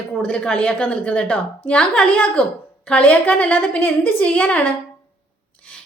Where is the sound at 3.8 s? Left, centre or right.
Left.